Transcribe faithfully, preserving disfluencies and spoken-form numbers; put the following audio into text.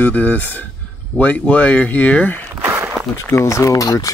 This white wire here, which goes over to